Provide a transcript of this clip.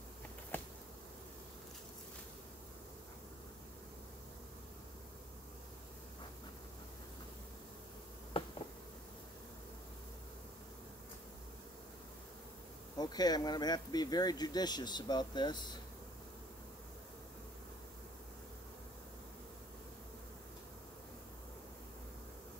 Okay, I'm going to have to be very judicious about this.